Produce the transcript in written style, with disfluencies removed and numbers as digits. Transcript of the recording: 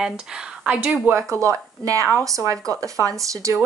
And I do work a lot now, so I've got the funds to do